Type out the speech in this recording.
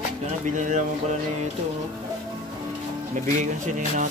Sana bilhin na naman pala nito. Oh. Mabigay ko na sila.